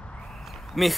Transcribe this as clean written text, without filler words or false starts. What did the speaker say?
Mi.